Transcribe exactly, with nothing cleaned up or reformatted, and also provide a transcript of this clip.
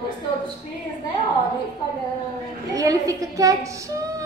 Gostou dos pisos, né? Olha, ele fica olhando. E ele fica quietinho.